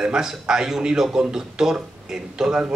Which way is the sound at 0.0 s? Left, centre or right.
Centre.